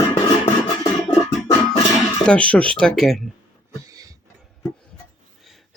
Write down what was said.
Та що ж таке?